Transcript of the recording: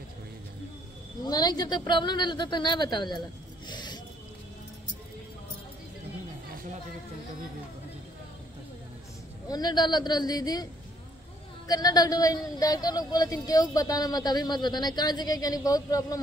माने जब तक प्रॉब्लम रहला तब तक ना बतावल जाला। ओने डालत रहल दीदी। कन्ना डॉक्टर लोग बोलत केहू बताना मत, अभी मत बताना, कहाँ से क्या बहुत प्रॉब्लम।